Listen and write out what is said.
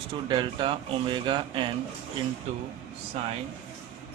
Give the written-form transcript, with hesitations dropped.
To delta omega n into sine.